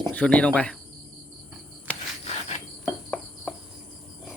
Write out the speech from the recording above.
ชุดนี้ลงไป